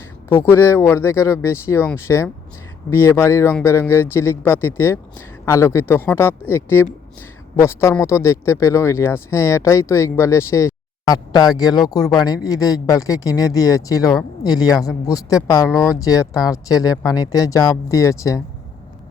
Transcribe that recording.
পুকুরের অর্ধেকেরও বেশি অংশে বিয়েবাড়ির রং বেরঙের ঝিলিক বাতিতে আলোকিত। হঠাৎ একটি বস্তার মতো দেখতে পেল ইলিয়াস। হ্যাঁ, এটাই তো ইকবালের সেই শার্টটা গেল কুরবানির ঈদে ইকবালকে কিনে দিয়েছিল। ইলিয়াস বুঝতে পারল যে তার ছেলে পানিতে ঝাঁপ দিয়েছে।